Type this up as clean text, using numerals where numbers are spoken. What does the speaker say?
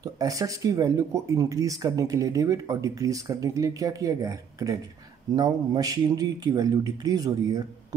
तो एसेट्स की वैल्यू को इंक्रीज करने के लिए डेबिट और डिक्रीज करने के लिए क्या किया गया है, credit. Now machinery की वैल्यू डिक्रीज हो रही है।